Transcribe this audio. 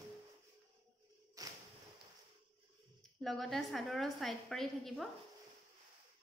লগতে চাদৰৰ ছাইড পাৰি থাকিব।